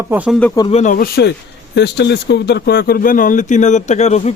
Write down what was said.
পছন্দ করবেন অবশ্যই স্টাইলিশ কবুতর ক্রয় করবেন। অনলি 3000 টাকা রফিক।